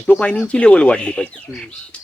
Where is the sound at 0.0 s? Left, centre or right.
Centre.